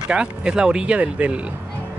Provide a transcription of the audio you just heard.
Acá es la orilla del